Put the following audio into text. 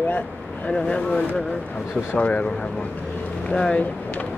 I don't have one. Uh-uh. I'm so sorry I don't have one. Sorry.